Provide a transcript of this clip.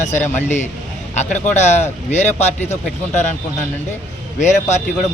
సరే మళ్ళీ అక్కడ కూడా వేరే పార్టీతో పెట్టుకుంటారు అనుకుంటున్నానండి. వేరే పార్టీ కూడా.